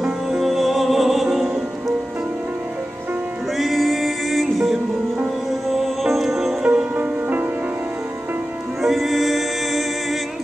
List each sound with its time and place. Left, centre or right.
0.0 s music: centre
3.5 s music: centre
6.6 s music: centre
7.0 s music: right
8.8 s music: centre